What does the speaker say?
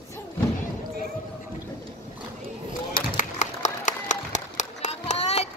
Good job, Hud.